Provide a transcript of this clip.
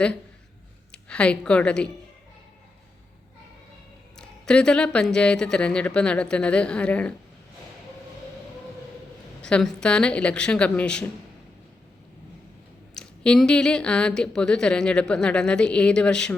ഹൈക്കോടതി. ത്രിതല പഞ്ചായത്ത് തിരഞ്ഞെടുപ്പ് നടത്തുന്നത് ആരാണ്? സംസ്ഥാന ഇലക്ഷൻ കമ്മീഷൻ. ഇന്ത്യയിലെ ആദ്യ പൊതു തെരഞ്ഞെടുപ്പ് നടന്നത് ഏത് വർഷം?